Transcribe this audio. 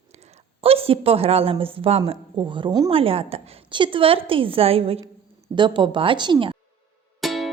Ось і пограли ми з вами у гру, малята, четвертий зайвий. До побачення!